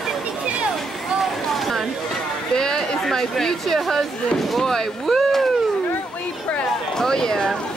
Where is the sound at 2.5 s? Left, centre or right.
Centre.